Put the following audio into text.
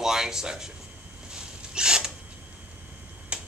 Line section.